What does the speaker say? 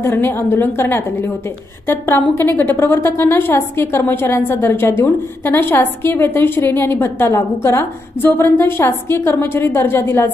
धरणे आंदोलन करण्यात आलेले होते. त्यात प्रामुख्याने गटप्रवर्तकांना शासकीय कर्मचाऱ्यांचा दर्जा देऊन त्यांना शासकीय वेतन श्रेणी आणि भत्ता लागू करा. जोपर्यंत शासकीय कर्मचारी दर्जा दिला.